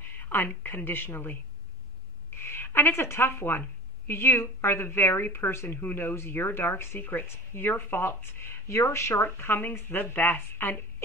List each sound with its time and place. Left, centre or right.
0.2 s a woman's voice: left
8.6 s speech: left